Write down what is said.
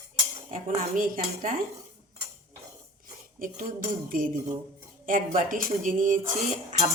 এখন আমি এখানটায় একটু দুধ দিয়ে দিব। এক বাটি সুজি নিয়েছি, হাফ।